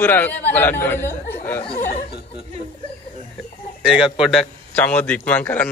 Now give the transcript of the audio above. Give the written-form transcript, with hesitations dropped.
පුරා බලන්න ඕනේ. ඒකත් පොඩ්ඩක් චමෝද ඉක්මන් කරන්න.